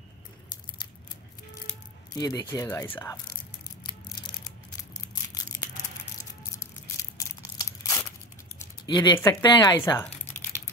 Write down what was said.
ये देखिए गाइस आप, ये देख सकते हैं गाइस आप।